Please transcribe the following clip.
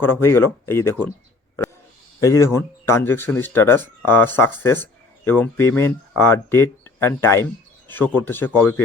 করা হয়ে গেল। এই যে দেখুন, transaction status success এবং payment date and time show করতেছে, কবে।